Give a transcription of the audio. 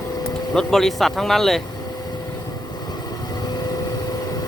รถบริษัททั้งนั้นเลย